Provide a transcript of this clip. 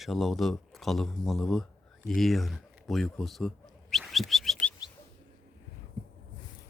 İnşallah o da kalıbı malıbı iyi yani. Boyu posu.